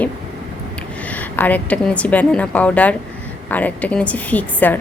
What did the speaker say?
আর একটা কিনেছি banana powder, আর একটা কিনেছি ফিক্সার।